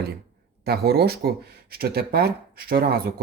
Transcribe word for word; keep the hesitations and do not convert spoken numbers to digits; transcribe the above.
Та горошку, що тепер щоразу,